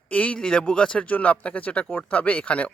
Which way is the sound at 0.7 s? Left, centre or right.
Left.